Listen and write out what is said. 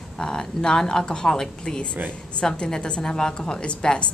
Non-alcoholic, please. Right. Something that doesn't have alcohol is best.